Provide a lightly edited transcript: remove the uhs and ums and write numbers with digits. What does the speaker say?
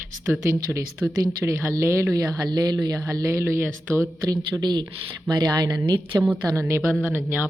స్తుతించుడి, స్తుతించుడి, hallelujah, hallelujah, hallelujah, స్తోత్రించుడి. మరి ఆయన నిత్యము తన నిబంధన.